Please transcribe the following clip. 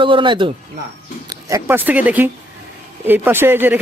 গরু নাই তো? না। এক পাশ থেকে দেখি, এই পাশে যে।